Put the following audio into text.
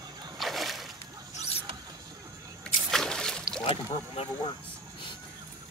Black and purple never works.